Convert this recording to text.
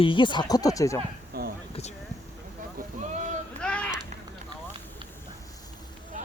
이게 4쿼터째죠? 어. 그쵸. 그렇구나.